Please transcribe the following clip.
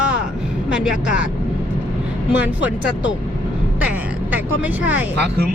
บรรยากาศ เหมือนฝนจะตก แต่ก็ไม่ใช่ ฟ้าครึ้ม